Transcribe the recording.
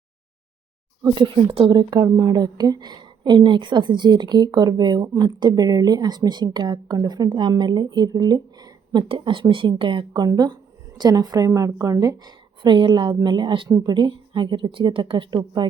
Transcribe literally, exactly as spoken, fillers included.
Okay friends, ತೊಗರಿಕಾಳು ಮಾಡೋಕ್ಕೆ ಎಣ್ಣೆ ಹಾಕಿ ಹಸಿ ಜೀರಿಗೆ, ಕರಿಬೇವು ಮತ್ತು ಬೆಳ್ಳುಳ್ಳಿ, ಹಸಿಮೆಣ್ಸಿನ್ಕಾಯಿ ಹಾಕ್ಕೊಂಡು ಫ್ರೆಂಡ್ಸ್, ಆಮೇಲೆ ಈರುಳ್ಳಿ ಮತ್ತು ಹಸಿಮೆಣ್ಸಿನ್ಕಾಯಿ ಹಾಕ್ಕೊಂಡು ಚೆನ್ನಾಗಿ ಫ್ರೈ ಮಾಡಿಕೊಂಡು, ಫ್ರೈ ಎಲ್ಲ ಆದಮೇಲೆ ಅರ್ಶಿನ ಪುಡಿ ಹಾಗೆ ರುಚಿಗೆ ತಕ್ಕಷ್ಟು ಉಪ್ಪು.